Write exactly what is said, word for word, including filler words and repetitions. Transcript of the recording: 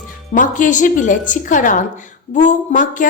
Makyajı bile çıkaran bu makyaj